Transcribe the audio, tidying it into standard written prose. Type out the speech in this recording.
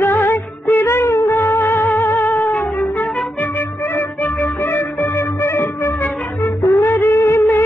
तिरंगा।